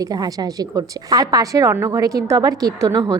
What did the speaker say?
হাসাহাসি করছে। আর পাশের অন্য ঘরে কিন্তু আবার কীর্তনও হচ্ছে।